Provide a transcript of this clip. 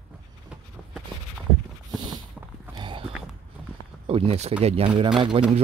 Úgy néz ki, hogy egyenlőre meg vagyunk.